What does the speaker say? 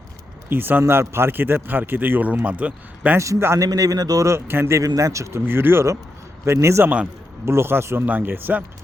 İnsanlar park ede park ede yorulmadı. Ben şimdi annemin evine doğru kendi evimden çıktım. Yürüyorum ve ne zaman bu lokasyondan geçsem.